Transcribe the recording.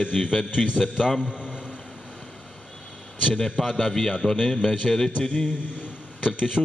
Du 28 septembre, je n'ai pas d'avis à donner, mais j'ai retenu quelque chose.